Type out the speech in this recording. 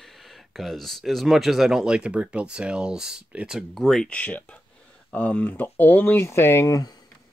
Because as much as I don't like the brick-built sails, it's a great ship. The only thing